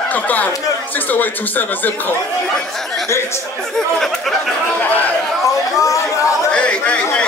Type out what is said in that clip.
Come find me. 60827 zip code. Bitch. Hey, hey, hey.